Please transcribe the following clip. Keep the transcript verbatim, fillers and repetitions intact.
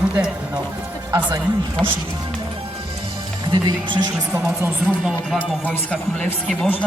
Dębno, a za nimi poszli inni. Gdyby im przyszły z pomocą z równą odwagą wojska królewskie, można